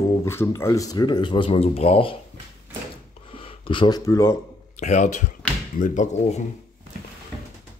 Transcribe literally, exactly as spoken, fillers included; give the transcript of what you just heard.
Wo bestimmt alles drin ist, was man so braucht. Geschirrspüler, Herd mit Backofen.